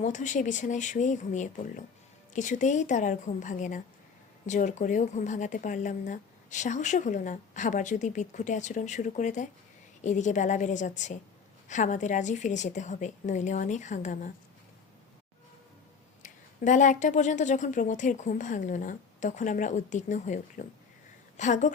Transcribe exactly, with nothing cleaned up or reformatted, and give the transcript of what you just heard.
প্রমথ সে বিছানায় শুয়েই ঘুমিয়ে পড়ল। কিছুতেই তার আর ঘুম ভাঙে না। জোর করেও ঘুম ভাঙাতে পারলাম না, সাহসও হলো না, আবার যদি বিদঘুটে আচরণ শুরু করে দেয়। এদিকে বেলা বেড়ে যাচ্ছে, আমাদের আজই ফিরে যেতে হবে, নইলে অনেক হাঙ্গামা। বেলা একটা পর্যন্ত যখন প্রমথের ঘুম ভাঙল না, তখন আমরা উদ্বিগ্ন হয়ে উঠলুম। ভাগ্য।